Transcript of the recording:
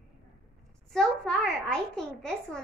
So far, I think this one